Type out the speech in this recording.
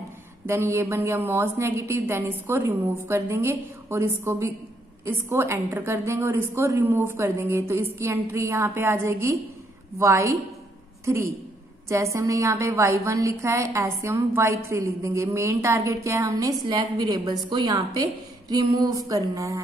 Then ये बन गया most negative, then इसको रिमूव कर देंगे और इसको भी, इसको एंटर कर देंगे और इसको रिमूव कर देंगे, तो इसकी एंट्री यहाँ पे आ जाएगी Y3। जैसे हमने यहाँ पे Y1 लिखा है ऐसे हम Y3 लिख देंगे। मेन टारगेट क्या है, हमने स्लैक वेरिएबल्स को यहाँ पे रिमूव करना है।